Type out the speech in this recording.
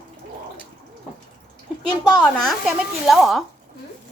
กินต่อนะ แกไม่กินแล้วเหรอ